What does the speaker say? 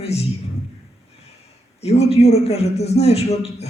Разів. І от Юра каже: ти знаєш, от.